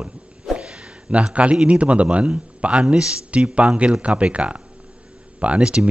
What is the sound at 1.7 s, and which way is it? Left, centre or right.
Speech, right.